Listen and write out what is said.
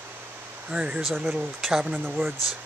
Alright, here's our little cabin in the woods.